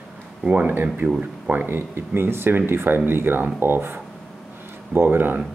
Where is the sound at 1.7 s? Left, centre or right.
Right.